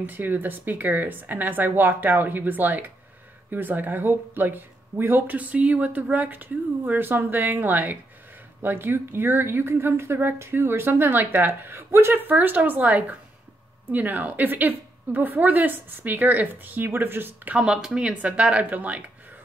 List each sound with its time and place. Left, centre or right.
0.0 s a woman's voice: right
17.6 s speech: centre